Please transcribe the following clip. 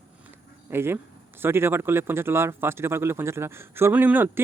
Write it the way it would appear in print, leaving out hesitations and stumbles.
এই যে 6টি রেফার করলে $50, 5টি রেফার করলে $50, সর্বনিম্ন।